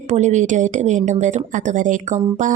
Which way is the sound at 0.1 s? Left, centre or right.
Right.